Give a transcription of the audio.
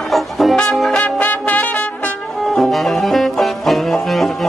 (no speech)